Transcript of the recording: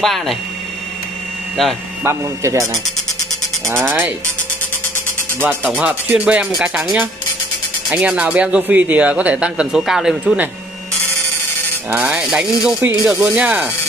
Ba này. Đây, băm chẹt chẹt này. Đấy. Và tổng hợp chuyên bem cá trắng nhá. Anh em nào bem rô phi thì có thể tăng tần số cao lên một chút này. Đấy, đánh rô phi cũng được luôn nhá.